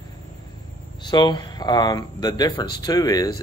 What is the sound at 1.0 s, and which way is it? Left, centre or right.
Speech, centre.